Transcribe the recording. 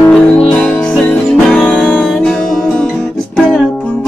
El escenario espera por.